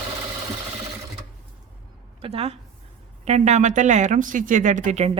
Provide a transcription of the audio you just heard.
അപ്പോൾ ഇതാ രണ്ടാമത്തെ ലെയറും സ്റ്റിച്ച് ചെയ്തെടുത്തിട്ടുണ്ട്.